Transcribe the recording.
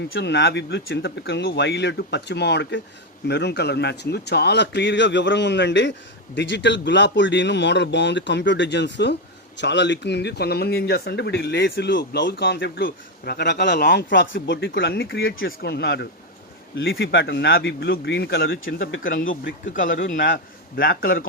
కొంచెం navy blue, చింతపిక్క రంగు, violet, పచ్చి మామిడికి maroon colour matching. చాలా క్లియర్గా వివరంగా ఉందండి. డిజిటల్ గులాబుల్ డీను మోడల్ బాగుంది. కంప్యూటర్ డిజైన్స్ చాలా లుకింగ్ ఉంది. కొంతమంది ఏం చేస్తారంటే వీటికి లేసులు, బ్లౌజ్ కాన్సెప్ట్లు, రకరకాల లాంగ్ ఫ్రాక్స్, బొట్టికులు అన్ని క్రియేట్ చేసుకుంటున్నారు. Leafy pattern, navy blue, green colour, చింతపిక్క రంగు, brick colour, black colour.